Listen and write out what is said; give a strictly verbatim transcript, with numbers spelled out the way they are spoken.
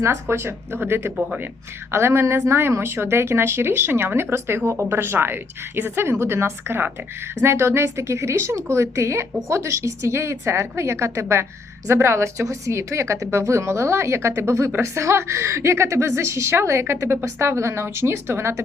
Нас хоче догодити Богові. Але ми не знаємо, що деякі наші рішення, вони просто його ображають. І за це він буде нас карати. Знаєте, одне із таких рішень, коли ти уходиш із тієї церкви, яка тебе забрала з цього світу, яка тебе вимолила, яка тебе випросила, яка тебе захищала, яка тебе поставила на учнівство, вона тебе.